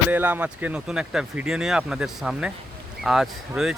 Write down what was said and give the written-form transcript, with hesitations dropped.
চলে এলাম আজকে নতুন একটা ভিডিও নিয়ে আপনাদের সামনে। আজ রয়েছে।